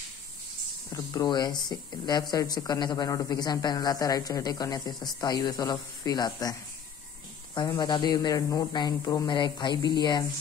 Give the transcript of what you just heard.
और ब्रो ऐसे left side से करने से भाई नोटिफिकेशन पैनल आता है, राइट साइड से करने से सस्ता iOS वाला फील आता है। भाई मैं बता दूँ, ये मेरा नोट 9 प्रो मेरा एक भाई भी लिया है।